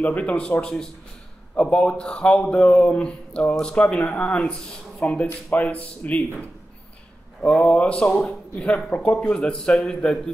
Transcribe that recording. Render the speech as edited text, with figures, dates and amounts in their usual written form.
The written sources about how the Sclaveni ants from that spice lived. So we have Procopius that says that